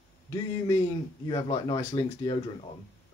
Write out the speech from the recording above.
Do you mean you have like nice Lynx deodorant on?